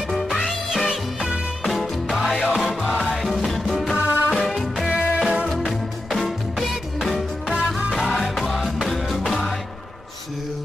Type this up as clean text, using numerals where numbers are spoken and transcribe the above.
My, oh my. My girl didn't cry. I wonder why.